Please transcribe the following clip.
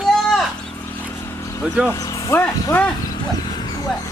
જોજો. ઓય ઓય.